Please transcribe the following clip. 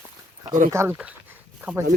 কারণ কামড়াইছে।